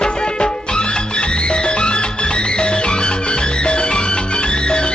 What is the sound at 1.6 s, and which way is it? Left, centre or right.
Music, left.